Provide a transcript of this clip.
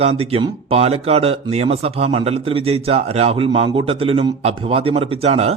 ഗാന്ധിക്കും പാലക്കാട് നിയമസഭാ മണ്ഡലത്തിൽ വിജയിച്ച രാഹുൽ മാങ്കൂട്ടത്തിലിനും അഭിവാദ്യമർപ്പിച്ചാണ്